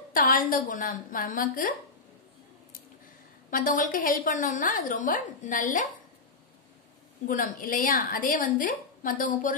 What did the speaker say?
தாழ்ந்த குணம். நமக்கு மற்றவங்களுக்கு ஹெல்ப் பண்ணோம்னா அது ரொம்ப நல்ல குணம் இல்லையா? அதே வந்து மற்றவங்க பொருள்.